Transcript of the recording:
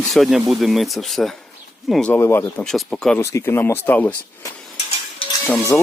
Сьогодні будемо ми це все, ну, заливати. Там зараз покажу, скільки нам осталось. Там.